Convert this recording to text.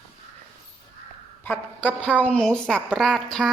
ผัดกะเพราหมูสับราดข้าว